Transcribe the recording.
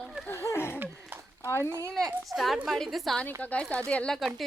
ನೀನೇ ಸ್ಟಾರ್ಟ್ ಮಾಡಿದ್ದು ಸಾನಿಕಾ ಗಾಯ್ಸ್, ಅದು ಎಲ್ಲ ಕಂಟಿನ್ಯೂ.